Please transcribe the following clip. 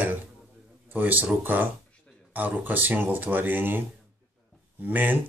то есть рука, а рука символ творения. Мен.